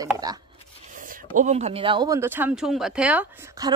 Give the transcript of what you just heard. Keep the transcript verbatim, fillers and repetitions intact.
됩니다. 오 번 갑니다. 오 번도 참 좋은 것 같아요. 가로.